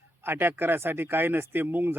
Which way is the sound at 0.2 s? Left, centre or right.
Right.